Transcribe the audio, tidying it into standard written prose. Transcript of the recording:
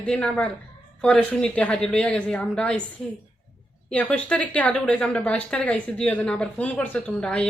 দিন আবার পরে শুনি টেহাটি লইয়া গেছি। আমরা আইছি 21 তারিখ টেহাটি উঠাইছি, আমরা 22 তারিখ আইছি দুইজন। আবার ফোন করছে তোমরা আইয়ে।